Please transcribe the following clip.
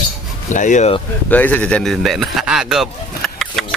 Lah iya, kok iso jajan dientekno. Gop.